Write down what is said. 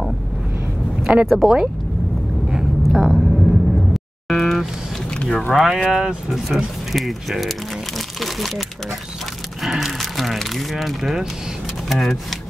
And it's a boy? Yeah. Oh. This is Uriah's, this is PJ. Alright, let's do PJ first. Alright, you got this. And it's